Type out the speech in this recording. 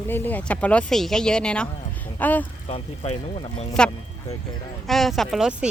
เรื่อยๆสับปะรดสีก็เยอะเนี่ยเนาะ ผม เออ ตอนที่ไปนู่นน่ะเมือง สับ นนท์เคยได้ เออสับปะรดสี